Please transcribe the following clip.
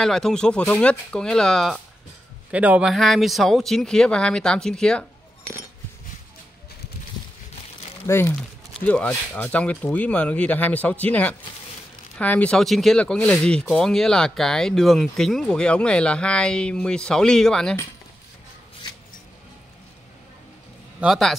Loại thông số phổ thông nhất có nghĩa là cái đầu mà 26 9 khía và 28 9 khía. Đây, ví dụ ở trong cái túi mà nó ghi là 26 9 này hạn. 26 9 khía là có nghĩa là gì? Có nghĩa là cái đường kính của cái ống này là 26 ly các bạn nhé. Đó, tại.